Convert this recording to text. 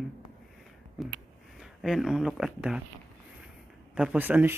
Ayan, oh, look at that. Tapos ano.